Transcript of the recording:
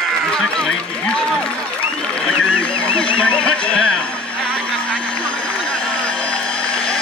Number 6, Aiden Houston. The carry for Mustang touchdown.